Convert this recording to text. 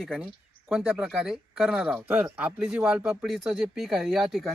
ठिकाणी कोणत्या प्रकारे करणार आहोत. तर आपली जी वालपापडीचं जे पीक आहे या ठिकाणी.